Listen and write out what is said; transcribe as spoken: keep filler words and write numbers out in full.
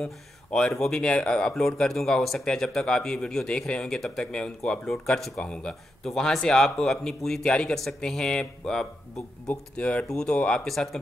और वो भी मैं अपलोड कर दूंगा। हो सकता है जब तक आप ये वीडियो देख रहे होंगे तब तक मैं उनको अपलोड कर चुका हूँगा। तो वहाँ से आप अपनी पूरी तैयारी कर सकते हैं। बुक टू तो आपके साथ।